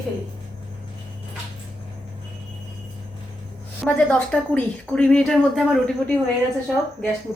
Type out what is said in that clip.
ফেলি। বাজে 10টা 20, 20 মিনিটের মধ্যে আমার রুটি ফুটি হয়ে গেছে সব, গ্যাস।